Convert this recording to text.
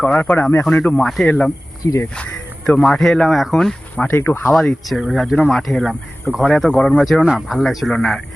করার পরে আমি এখন একটু মাঠে এলাম। কী রে, তো মাঠে এলাম, এখন মাঠে একটু হাওয়া দিচ্ছে, যার জন্য মাঠে এলাম। তো ঘরে এত গরম লাগছিল না, ভালো লাগছিল না আর।